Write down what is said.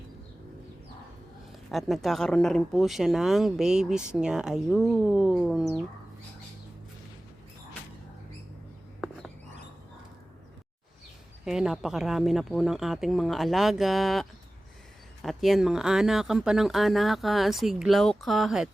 At nagkakaroon na rin po siya ng babies niya. Ayun. Eh, napakarami na po ng ating mga alaga. At yan, mga anakan pa ng anaka, si Glauca. At